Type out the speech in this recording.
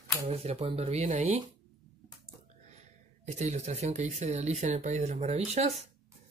A ver si la pueden ver bien ahí. Esta ilustración que hice de Alicia en el País de las Maravillas.